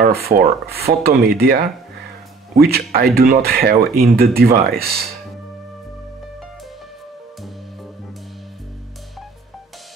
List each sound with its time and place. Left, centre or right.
0.0 s speech: right